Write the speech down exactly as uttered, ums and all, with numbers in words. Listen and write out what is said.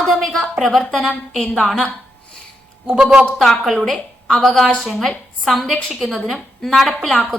പ്രാഥമിക പ്രവർത്തനം എന്താണ്? ഉപഭോക്താക്കളുടെ അവകാശങ്ങൾ സംരക്ഷിക്കുന്നതിനും നടപ്പിലാക്കുന്നതിനും.